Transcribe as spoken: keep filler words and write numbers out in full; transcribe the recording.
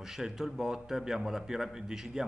Scelto il bot, abbiamo la decidiamo.